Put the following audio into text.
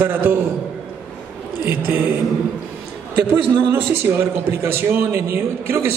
A todo. Después no sé si va a haber complicaciones, creo que